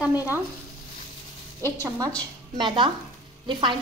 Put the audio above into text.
मेरा 1 चम्मच मैदा, रिफाइंड।